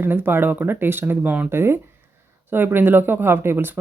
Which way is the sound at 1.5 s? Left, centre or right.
Right.